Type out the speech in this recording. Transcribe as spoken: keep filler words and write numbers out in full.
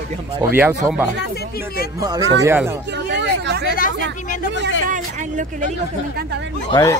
Jovial Zomba. Jovial. Me da sentimiento porque lo que le digo que me encanta verme. Vaya.